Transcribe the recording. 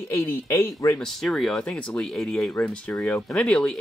88 Rey Mysterio. I think it's Elite 88 Rey Mysterio. It may be Elite